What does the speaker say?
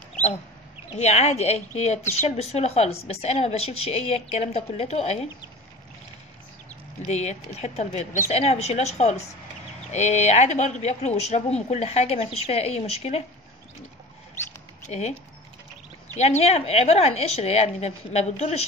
اهو. هي عادي اهي، هي بتشال بسهولة خالص، بس أنا ما بشيلش اي الكلام ده كلته اهي، ديت الحتة البيضاء، بس أنا ما بشيلهاش خالص. عادي برضو بياكلوا ويشربوا من كل حاجة، ما فيش فيها اي مشكلة اهي. يعني هي عبارة عن قشرة، يعني ما بتضرش.